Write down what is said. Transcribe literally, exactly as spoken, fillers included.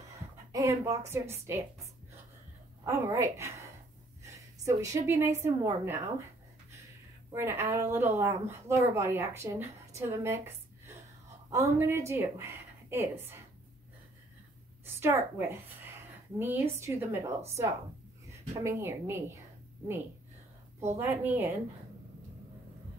And boxer stance. All right, so we should be nice and warm now. We're gonna add a little um, lower body action to the mix. All I'm gonna do is start with knees to the middle. So coming here, knee, knee. Pull that knee in.